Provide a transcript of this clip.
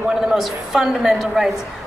One of the most fundamental rights.